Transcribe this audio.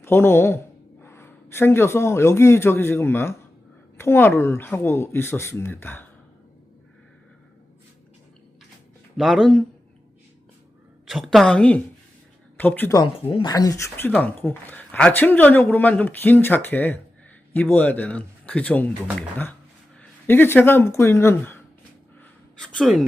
번호 생겨서 여기저기 지금 막 통화를 하고 있었습니다. 날은 적당히 덥지도 않고 많이 춥지도 않고 아침 저녁으로만 좀 긴 자켓 입어야 되는 그 정도입니다. 이게 제가 묵고 있는 숙소입니다.